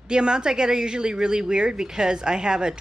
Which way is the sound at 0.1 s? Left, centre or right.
Centre.